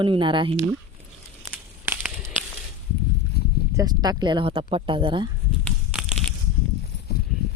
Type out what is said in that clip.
बनविणार आहे मी. जास्त टाकलेला होता पट्टा जरा.